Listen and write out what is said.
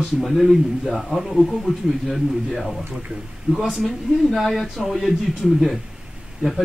Ma n'ara nyim dza ɔno oko botum egyina do wɔ gye awa. Because me yɛn nyinaa yɛtena hɔ yɛgye tum dɛ yɛpɛ.